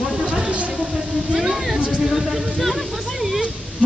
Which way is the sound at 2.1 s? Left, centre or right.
Centre.